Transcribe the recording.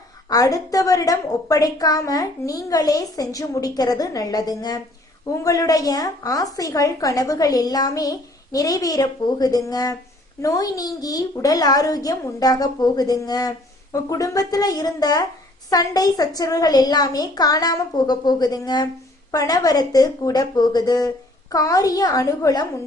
அடுத்தவரிடம் ஒப்படைக்காம நீங்களே செஞ்சு முடிக்கிறது நல்லதுங்க. உங்களுடைய ஆசைகள் கனவுகள் எல்லாமே நிறைவேற போகுதுங்க. நோய் நீங்கி உடல் ஆரோக்கியம் உண்டாக போகுதுங்க. உங்க குடும்பத்துல இருந்த சண்டை சச்சரவுகள் எல்லாமே காணாம போக போகுதுங்க. பணவரத்து கூட போகுது. காரிய அனுகூலம்.